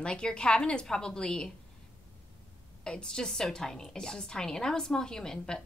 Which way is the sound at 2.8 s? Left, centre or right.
Left.